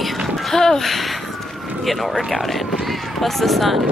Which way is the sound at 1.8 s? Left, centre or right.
Centre.